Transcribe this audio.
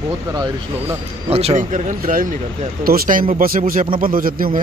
बहुत करा आयरिश लोग ना। अच्छा। ड्रिंक करके ड्राइव नहीं करते हैं। तो उस टाइम में बसें बुसें अपना बंद हो जाती होंगे।